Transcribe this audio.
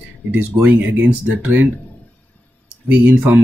It is going against the trend. We inform.